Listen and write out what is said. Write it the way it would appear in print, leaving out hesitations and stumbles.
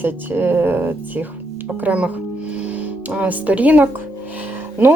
цих окремих сторінок. Ну,